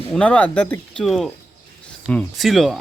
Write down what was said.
ওনারও আধ্যাত্মিক কিছু ছিল।